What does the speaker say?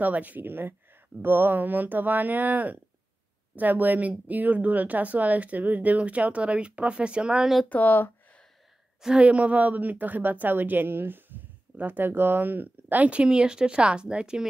Montować filmy, bo montowanie zajmuje mi już dużo czasu, ale gdybym chciał to robić profesjonalnie, to zajmowałoby mi to chyba cały dzień. Dlatego dajcie mi jeszcze czas, dajcie mi.